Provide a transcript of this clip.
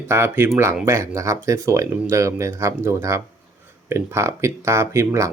ตาพิมพ์หลังแบบนะครับสวยๆเดิมๆเลยนะครับดูนะครับ เป็นพระปิดตาพิมพ์หลัง